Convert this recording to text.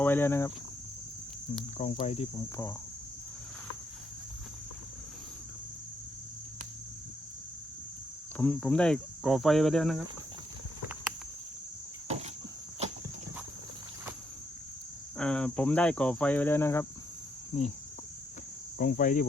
ไว้แล้วนะครับ กองไฟที่ผมก่อ ผมได้ก่อไฟไว้แล้วนะครับ ผมได้ก่อไฟไว้แล้วนะครับ นี่ กองไฟที่